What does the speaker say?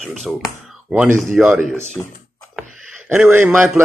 So one is the other, you see. Anyway, my plan.